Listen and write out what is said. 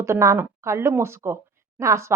కళ్ళు మూసుకో. నా.